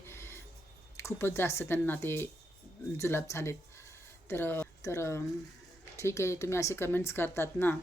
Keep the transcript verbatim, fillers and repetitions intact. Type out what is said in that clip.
खूपच जास्त त्यांना ते जुलाब झालेत. तर तर ठीक आहे, तुम्ही असे कमेंट्स करतात ना.